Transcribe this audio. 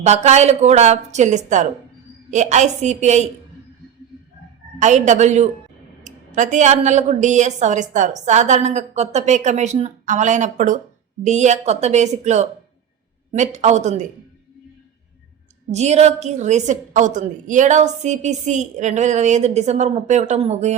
బకాయిలు కూడా చెల్లిస్తారు. ఏఐసిపిఐ ఐడబ్ల్యూ ప్రతి 6 నెలలకు డిఏ సవరిస్తారు. సాధారణంగా కొత్త పే కమిషన్ అమలైనప్పుడు డిఏ కొత్త బేసిక్లో మెర్జ్ అవుతుంది, జీరోకి రీసెట్ అవుతుంది. ఏడవ సిపిసి 2025 డిసెంబర్ 31.